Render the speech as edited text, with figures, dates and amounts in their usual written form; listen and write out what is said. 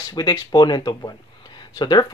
With the exponent of 1. So therefore,